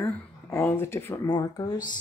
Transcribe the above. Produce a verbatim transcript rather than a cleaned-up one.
All the different markers.